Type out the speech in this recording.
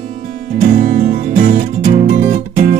(no speech)